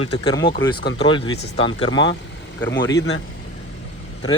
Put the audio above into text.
Мультикермо, круїз-контроль, дивіться, стан керма, кермо рідне.